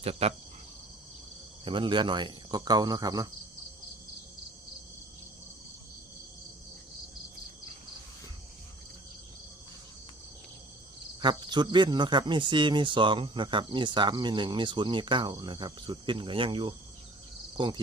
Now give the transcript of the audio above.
จะตัด ให้มันเหลือหน่อยก็เก่าเนาะครับเนาะ ครับชุดวินเนาะครับมี4มี2นะครับมี3มี1มี0มี9นะครับชุดวินก็ยังอยู่ คงที่